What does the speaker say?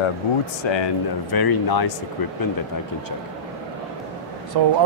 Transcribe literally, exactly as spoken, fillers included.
Booths and very nice equipment that I can check. So.